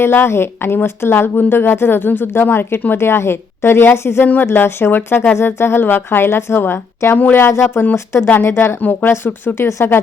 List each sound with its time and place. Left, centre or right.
0.0 s speech: left